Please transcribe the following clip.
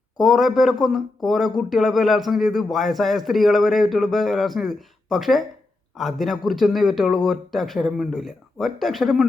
കുറേ പേരെ കൊന്ന്, കുറേ കുട്ടികളെ ബലാത്സംഗം ചെയ്ത്, വയസ്സായ സ്ത്രീകളെ വരെ ഇവറ്റുകൾ ബലാത്സംഗം ചെയ്ത്. പക്ഷേ അതിനെക്കുറിച്ചൊന്നും ഇവറ്റുകൾ ഒറ്റ അക്ഷരം മിണ്ടില്ല, ഒറ്റ അക്ഷരം.